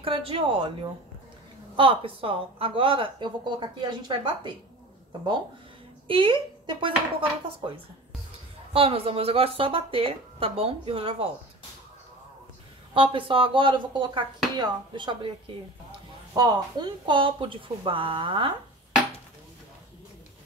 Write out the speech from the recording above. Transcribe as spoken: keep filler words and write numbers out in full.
Xícara de óleo. Ó, pessoal, agora eu vou colocar aqui e a gente vai bater, tá bom? E depois eu vou colocar outras coisas. Ó, meus amores, agora é só bater, tá bom? E eu já volto. Ó, pessoal, agora eu vou colocar aqui, ó, deixa eu abrir aqui. Ó, um copo de fubá.